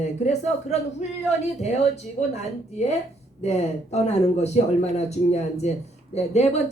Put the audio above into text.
그래서 그런 훈련이 되어지고 난 뒤에 네, 떠나는 것이 얼마나 중요한지. 네, 네 번째.